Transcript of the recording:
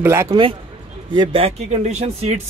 Black में। ये back की कंडीशन, सीट्स।